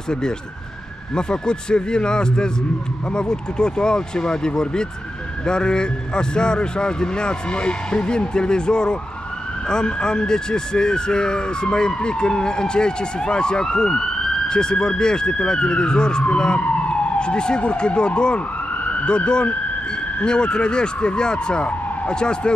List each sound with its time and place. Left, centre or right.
1.1 s speech: centre